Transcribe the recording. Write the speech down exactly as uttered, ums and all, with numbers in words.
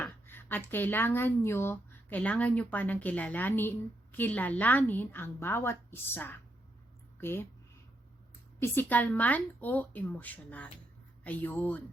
At kailangan nyo, kailangan nyo pa ng kilalanin, kilalanin ang bawat isa. Okay? Physical man o emotional. Ayun.